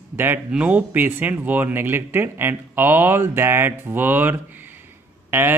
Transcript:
That no patient were neglected and all that were